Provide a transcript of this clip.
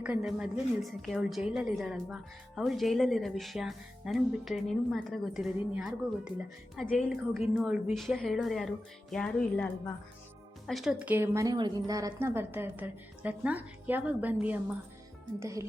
ಯಾಕಂದರೆ ಮದುವೆ ನಿಲ್ಸೋಕ್ಕೆ ಅವಳು ಜೈಲಲ್ಲಿದ್ದಾಳಲ್ವಾ, ಅವಳು ಜೈಲಲ್ಲಿರೋ ವಿಷಯ ನನಗೆ ಬಿಟ್ಟರೆ ನಿನಗೆ ಮಾತ್ರ ಗೊತ್ತಿರೋದು, ಇನ್ಯಾರಿಗೂ ಗೊತ್ತಿಲ್ಲ. ಆ ಜೈಲಿಗೆ ಹೋಗಿ ಇನ್ನೂ ಅವಳ ವಿಷಯ ಹೇಳೋರು ಯಾರು? ಯಾರೂ ಇಲ್ಲ ಅಲ್ವಾ? ಅಷ್ಟೊತ್ತಿಗೆ ಮನೆ ಒಳಗಿಂದ ರತ್ನ ಬರ್ತಾ ಇರ್ತಾಳೆ. ರತ್ನ, ಯಾವಾಗ ಬಂದಿ ಅಮ್ಮ ಅಂತ ಹೇಳಿ.